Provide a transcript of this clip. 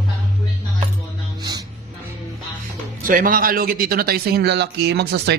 Parang puwet ng ano, ng aso. So ay mga kalugit, dito na tayo sa Hinlalaki. Magsa-start.